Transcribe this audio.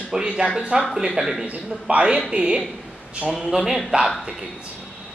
পরিয়ে যা কিছু সব খুলে খালে নিয়েছে, কিন্তু পায়েতে চন্দনের দাগ থেকে গেছিল।